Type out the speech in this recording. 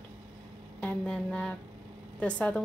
And then this other